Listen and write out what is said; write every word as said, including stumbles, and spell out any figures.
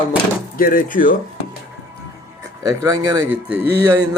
Almamız gerekiyor. Ekran gene gitti. İyi yayınlar.